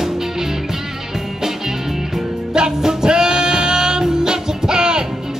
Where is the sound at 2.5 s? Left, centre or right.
Centre.